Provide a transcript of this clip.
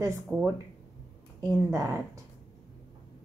This quote in that.